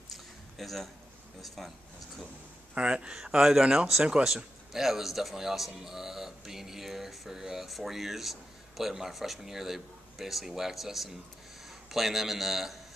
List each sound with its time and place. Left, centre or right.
0.1 s a sound: centre
1.4 s speech: centre
2.7 s speech: right
3.3 s speech: centre